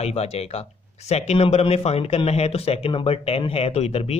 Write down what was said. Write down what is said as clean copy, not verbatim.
आ जाएगा। Second number हमने find करना है तो सेकंड नंबर 10 है, तो इधर भी।